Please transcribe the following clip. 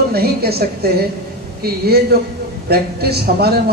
नहीं कह सकते हैं कि ये जो प्रैक्टिस हमारे।